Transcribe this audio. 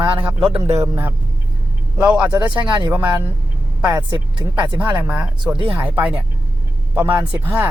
ม้านะครับรถเดิมๆนะครับ เราอาจจะได้ใช้งานอยู่ประมาณ 80 ถึง 85 แรงม้า ส่วนที่หายไปเนี่ย ประมาณ 15